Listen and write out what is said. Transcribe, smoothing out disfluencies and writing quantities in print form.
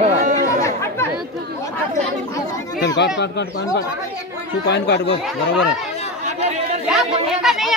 चल काट काट काट पान काट, तू पान काट बस बरोबर है।